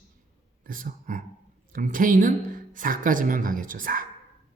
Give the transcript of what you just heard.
됐어? 그럼 k는 4까지만 가겠죠. 4.